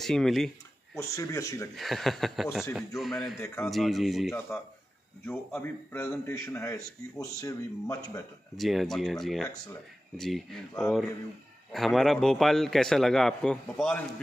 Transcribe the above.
कैसी मिली? उससे भी अच्छी लगी, उससे भी जो मैंने देखा था, जो सोचा था, जो अभी प्रेजेंटेशन है इसकी, उससे भी मच बेटर है। जी हाँ, जी हाँ, जी हाँ, एक्सीलेंट। जी। और हमारा भोपाल कैसा लगा आपको? भोपाल।